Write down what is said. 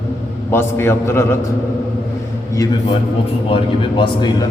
Baskı yaptırarak 20 bar, 30 bar gibi baskıyla.